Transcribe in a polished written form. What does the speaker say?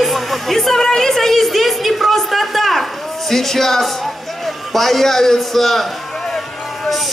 И собрались они здесь не просто так. Сейчас появится.